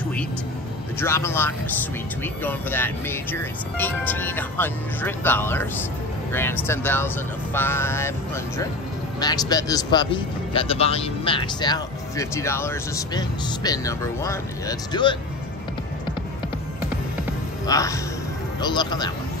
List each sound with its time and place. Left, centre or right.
0.9 s speech: centre
9.2 s speech: centre
17.6 s speech: centre